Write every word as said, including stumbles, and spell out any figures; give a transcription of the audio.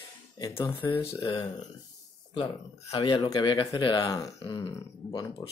Entonces, eh, claro, había, lo que había que hacer era, mm, bueno, pues.